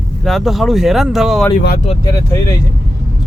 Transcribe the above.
એટલે આ તો સારું હેરાન થવાવાળી વાતો અત્યારે થઈ રહી છે.